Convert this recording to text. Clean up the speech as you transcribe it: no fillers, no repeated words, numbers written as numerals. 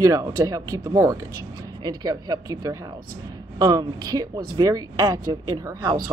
To help keep the mortgage and to help keep their house. Kit was very active in her household.